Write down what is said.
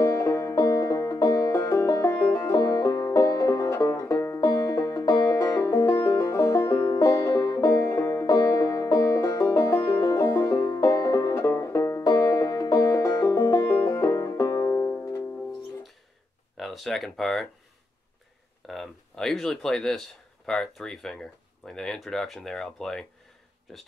Now the second part, I usually play this part three finger. Like the introduction there, I'll play just